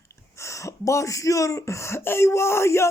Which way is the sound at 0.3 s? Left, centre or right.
Left.